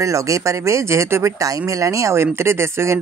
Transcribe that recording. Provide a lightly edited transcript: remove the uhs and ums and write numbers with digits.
ଲଗେଇ ପାରିବେ। ଯେହେତୁ ଏବେ ଟାଇମ୍ ହେଲାଣି ଆଉ ଏମିତିରେ ଦେଶୀ ଗେଣ୍ଡୁ।